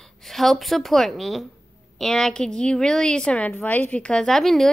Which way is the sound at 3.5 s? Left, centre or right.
Left.